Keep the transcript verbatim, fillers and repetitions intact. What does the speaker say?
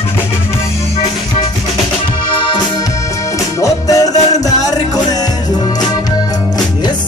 No tardé en dar con ellos. Y es